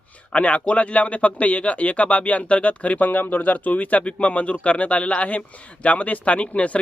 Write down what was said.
आणि अकोला जिल्ह्यामध्ये फक्त एका एका बाबी अंतर्गत खरीप हंगाम 2024चा पीक विमा मंजूर करण्यात आलेला आहे, ज्यामध्ये स्थानिक नैसर्गिक.